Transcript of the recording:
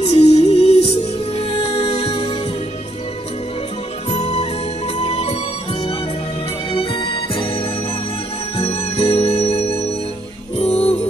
一声。